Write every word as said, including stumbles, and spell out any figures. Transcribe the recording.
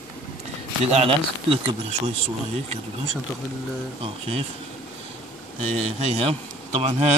للأعلى. تقدر تكبرها شوي الصورة هيك مشان تاخذ. آه شايف؟ آه هيها طبعا. هان.